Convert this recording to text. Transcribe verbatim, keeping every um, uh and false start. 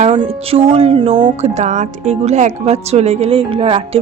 কারণ চুল, নখ, দাঁত এগুলো একবার চলে গেলে এগুলো আর।